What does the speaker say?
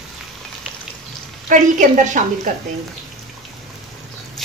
कढ़ी के अंदर शामिल कर देंगे।